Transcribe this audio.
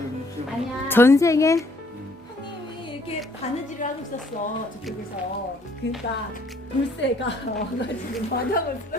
아니야. 전생에? 형님이 이렇게 바느질을 하고 있었어, 저쪽에서. 그러니까 돌쇠가 와가지고 마당을.